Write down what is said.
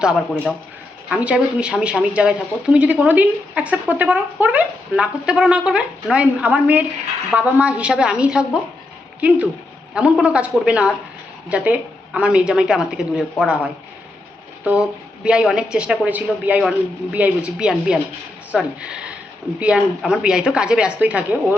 তো আবার করে দাও। আমি চাইবো তুমি স্বামী স্বামীর জায়গায় থাকো। তুমি যদি কোনো দিন অ্যাকসেপ্ট করতে পারো করবে, না করতে পারো না করবে, নয় আমার মেয়ের বাবা মা হিসাবে আমিই থাকবো, কিন্তু এমন কোনো কাজ করবে না আর যাতে আমার মেয়ের জামাইকে আমার থেকে দূরে করা হয়। তো বিআই অনেক চেষ্টা করেছিল, বিআই বলছি, বিয়ান, সরি বিয়ান, আমার বিআই তো কাজে ব্যস্তই থাকে, ও।